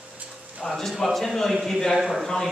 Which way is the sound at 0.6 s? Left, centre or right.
Centre.